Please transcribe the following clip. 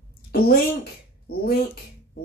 Link, link,